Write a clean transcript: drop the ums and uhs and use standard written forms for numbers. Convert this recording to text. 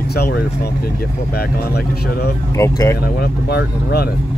Accelerator pump didn't get put back on like it should have. Okay. And I went up to Barton and run it.